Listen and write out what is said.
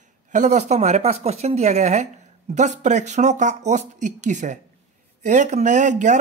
Hello दोस्तों, हमारे पास question दिया गया है, 10 प्रेक्षणों का औसत 21 है, एक नए 11।